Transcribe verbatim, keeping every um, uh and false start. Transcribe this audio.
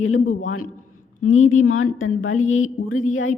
எழும்புவான். நீதிமான் தன் வழியை உறுதியாய்ப்.